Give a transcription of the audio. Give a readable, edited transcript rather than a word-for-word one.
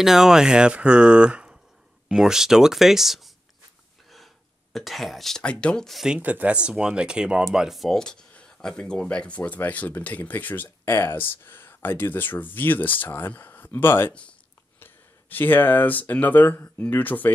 Now I have her more stoic face attached. I don't think that that's the one that came on by default. I've been going back and forth. I've actually been taking pictures as I do this review this time. But she has another neutral face.